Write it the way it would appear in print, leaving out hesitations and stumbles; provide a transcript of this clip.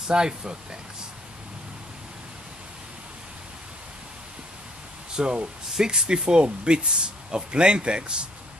Ciphertext. So 64 bits of plain text.